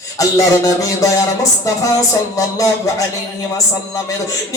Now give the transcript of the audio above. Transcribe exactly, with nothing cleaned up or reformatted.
আল্লাহর নবী দয়ার মুস্তাফা সাল্লাল্লাহু আলাইহি ওয়াসাল্লামের।